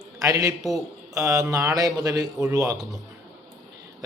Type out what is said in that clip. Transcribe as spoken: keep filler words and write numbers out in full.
അരളിപ്പൂ നാളെ മുതൽ ഒഴിവാക്കുന്നു.